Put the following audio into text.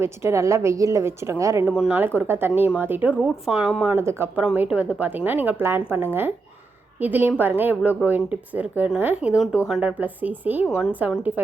வச்சுட்டு நல்லா வெயிலில் வச்சுடுங்க. 2-3 நாளைக்கு ஒருக்கா தண்ணியை மாற்றிட்டு ரூட் ஃபார்ம் ஆனதுக்கப்புறமேட்டு வந்து பார்த்திங்கன்னா நீங்கள் பிளான் பண்ணுங்கள். இதுலேயும் பாருங்கள் எவ்வளோ க்ரோயிங் டிப்ஸ் இருக்குதுன்னு. இதுவும் 200 plus CC 175.